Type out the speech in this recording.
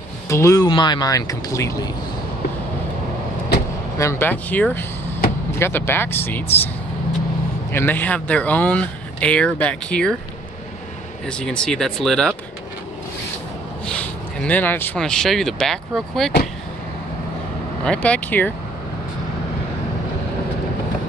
Blew my mind completely. Then back here, we've got the back seats, and they have their own air back here. As you can see, that's lit up. And then I just want to show you the back real quick. Right back here.